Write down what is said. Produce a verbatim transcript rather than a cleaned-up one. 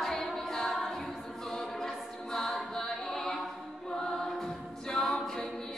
Baby, I could use them for the rest of my life. Don't wake me.